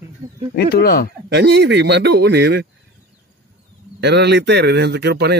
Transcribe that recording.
Itulah. Hanye iri madu ni. Era liter ini kira pane.